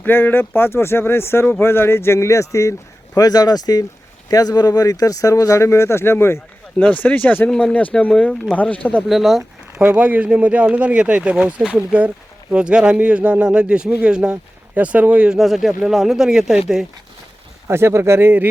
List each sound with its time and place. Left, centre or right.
0.0 s speech: left
3.2 s speech: left
7.0 s speech: centre
8.5 s speech: centre
9.0 s speech: centre
9.8 s a man's voice: right
15.4 s speech: centre
17.7 s speech: right